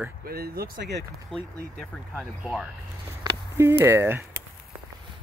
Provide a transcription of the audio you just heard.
But it looks like a completely different kind of bark. Yeah.